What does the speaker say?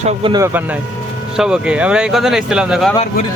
সব কোনো ব্যাপার নাই, সব ওকে। আমরা এই কজন এসেছিলাম, দেখো আবার ঘুরে।